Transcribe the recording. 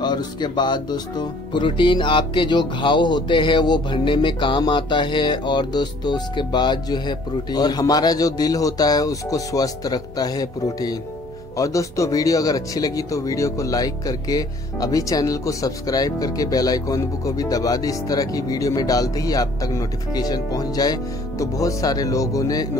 और उसके बाद दोस्तों प्रोटीन आपके जो घाव होते हैं वो भरने में काम आता है। और दोस्तों उसके बाद जो है प्रोटीन और हमारा जो दिल होता है उसको स्वस्थ रखता है प्रोटीन। और दोस्तों वीडियो अगर अच्छी लगी तो वीडियो को लाइक करके अभी चैनल को सब्सक्राइब करके बेल आइकॉन को भी दबा दे। इस तरह की वीडियो में डालते ही आप तक नोटिफिकेशन पहुंच जाए। तो बहुत सारे लोगों ने।